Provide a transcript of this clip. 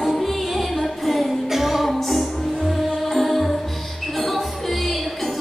Oublier ma peine immense. Je veux m'enfuir, que